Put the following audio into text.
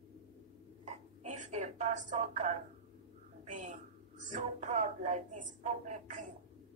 If a pastor can be so proud like this publicly.